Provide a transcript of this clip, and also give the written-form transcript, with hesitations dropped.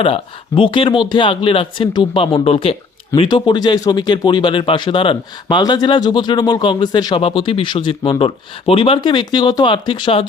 বুকের মধ্যে আগলে রাখছেন টুম্পা মণ্ডলকে। মৃত পরিযায়ী শ্রমিকের পরিবারের পাশে দাঁড়ান মালদা জেলা যুব তৃণমূল কংগ্রেসের সভাপতি বিশ্বজিৎ মণ্ডল। পরিবারকে ব্যক্তিগত আর্থিক সাহায্য।